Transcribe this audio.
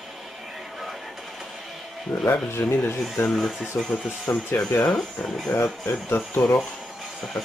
من الألعاب الجميلة جدا التي سوف تستمتع بها، يعني بعدة طرق.